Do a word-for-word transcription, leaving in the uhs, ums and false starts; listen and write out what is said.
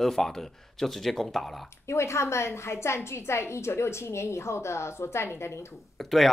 法的，就直接攻打了。因为他们还占据在一九六七年以后的所占领的领土。对啊。